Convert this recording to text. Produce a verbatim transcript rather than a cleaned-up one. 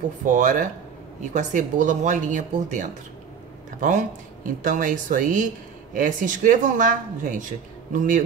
Por fora e com a cebola molinha por dentro, tá bom? Então é isso aí. É, se inscrevam lá, gente, no meu,